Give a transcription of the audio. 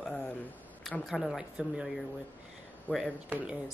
I'm kind of like familiar with where everything is.